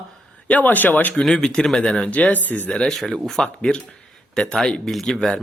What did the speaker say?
Yavaş yavaş günü bitirmeden önce sizlere şöyle ufak bir detay bilgi vermek.